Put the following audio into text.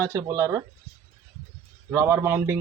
আছে বোলেরোর, rubber mounting.